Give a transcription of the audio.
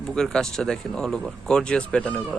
বুকের কাজটা দেখেন, all over gorgeous প্যাটার্নে করা।